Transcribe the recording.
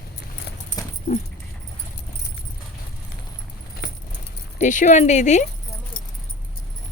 Tissue అండి ఇది.